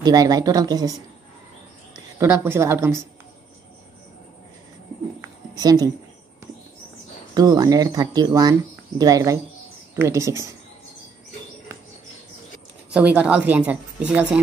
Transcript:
Divide by total cases, total possible outcomes. Same thing, 231 divided by 286. So we got all three answer. This is also.